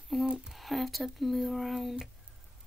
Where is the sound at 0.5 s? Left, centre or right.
Centre.